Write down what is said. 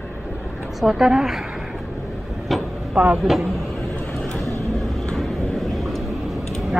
So tara. Pagod din.